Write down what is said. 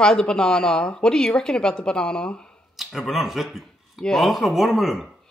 Try the banana. What do you reckon about the banana? Yeah, banana's hectic. Yeah. I like the watermelon.